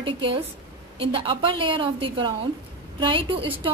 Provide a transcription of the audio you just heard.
Particles in the upper layer of the ground try to stop.